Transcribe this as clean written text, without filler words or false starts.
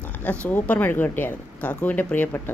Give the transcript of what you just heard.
നല്ല സൂപ്പർ മെഴുക്ക് പുരട്ടിയായിരുന്നു, കാക്കുവിന്റെ പ്രിയപ്പെട്ടത്.